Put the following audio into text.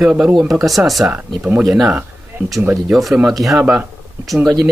Barua mpaka sasa ni pamoja na Mchungaji Geoffrey Mwakihaba, Mchungaji.